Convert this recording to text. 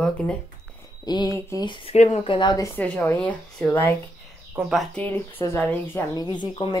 Né? E que se inscreva no canal, deixe seu joinha, seu like, compartilhe com seus amigos e amigas e comente.